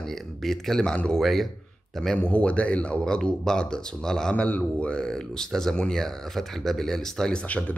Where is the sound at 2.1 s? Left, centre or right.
Left.